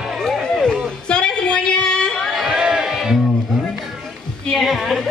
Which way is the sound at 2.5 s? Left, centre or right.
Centre.